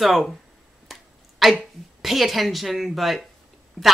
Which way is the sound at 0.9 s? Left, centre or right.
Centre.